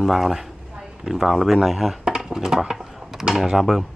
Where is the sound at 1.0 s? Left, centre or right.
Centre.